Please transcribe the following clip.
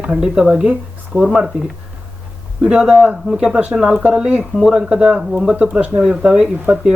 ಖಂಡಿತವಾಗಿ ಸ್ಕೋರ್ ಮಾಡ್ತೀವಿ. ವಿಡಿಯೋದ ಮುಖ್ಯ ಪ್ರಶ್ನೆ 4ರಲ್ಲಿ 3 ಅಂಕದ 9 ಪ್ರಶ್ನೆಗಳಿರ್ತವೆ. 27.